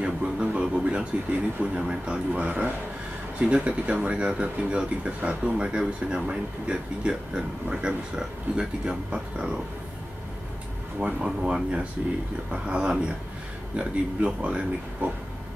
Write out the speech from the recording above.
Ya beruntung kalau gue bilang City ini punya mental juara, sehingga ketika mereka tertinggal 3-1 mereka bisa nyamain 3-3, dan mereka bisa juga 3-4 kalau one on one-nya si siapa Haaland ya nggak diblok oleh Nick Pope.